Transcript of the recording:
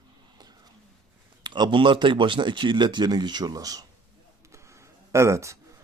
Bunlar tek başına iki illet yerine geçiyorlar. Evet.